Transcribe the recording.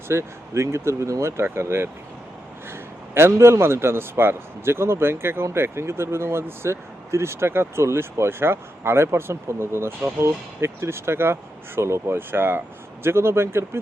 রিঙ্গিতের বিনিময়ে টাকার rate. NBL money transfer, যে কোনো ব্যাংক অ্যাকাউন্টে 1 রিঙ্গিতের বিনিময়ে দিচ্ছে 30 টাকা 40 পয়সা, 2.5% প্রণোদনা সহ 31 টাকা 16 পয়সা। যে কোনো ব্যাংকের।